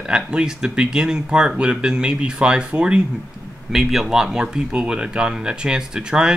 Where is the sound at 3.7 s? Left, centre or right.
Centre.